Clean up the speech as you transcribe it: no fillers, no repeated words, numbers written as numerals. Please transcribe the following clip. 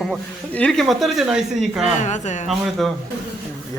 뭐 이렇게 막 떨어져 나 있으니까. 네, 맞아요. 아무래도.